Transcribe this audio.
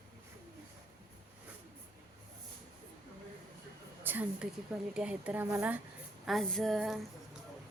छानपैकी क्वालिटी आहे. तर आम्हाला आज.